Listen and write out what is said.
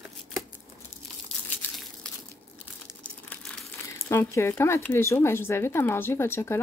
Donc, comme à tous les jours, je vous invite à manger votre chocolat.